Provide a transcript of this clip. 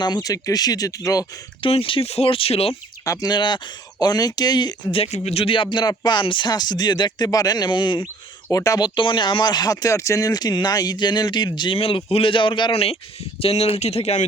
নাম হচ্ছে কৃষিচিত্র 24 ছিল। আপনারা অনেকেই যদি আপনারা পান সার্চ দিয়ে দেখতে পারেন। এবং ওটা বর্তমানে আমার হাতে আর চ্যানেলটি নাই, চ্যানেলটির জিমেল ভুলে যাওয়ার কারণে চ্যানেলটি থেকে আমি।